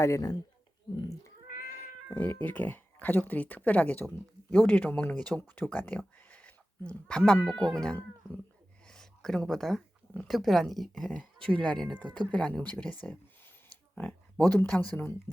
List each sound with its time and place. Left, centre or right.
0.0 s speech: left
2.0 s speech: left
6.2 s a sound: centre
7.3 s speech: centre
8.9 s a sound: centre
10.2 s speech: centre
11.4 s speech: centre
13.9 s a sound: centre
14.5 s speech: left